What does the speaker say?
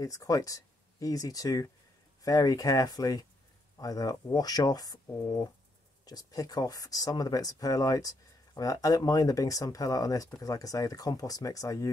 It's quite easy to very carefully either wash off or just pick off some of the bits of perlite. I mean, I don't mind there being some perlite on this because, like I say, the compost mix I